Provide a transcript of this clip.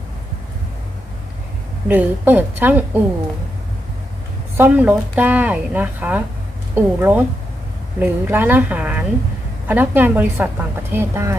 หรือเปิดช่างอู่ ซ่อมรถได้นะคะ อู่รถ หรือร้านอาหาร พนักงานบริษัทต่างประเทศได้